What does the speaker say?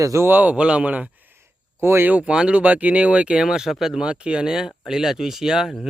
જોવા આવો ભલામણા, કોઈ એવું પાંદડું બાકી નહીં હોય કે એમાં સફેદ માખી અને લીલા ચૂસિયા.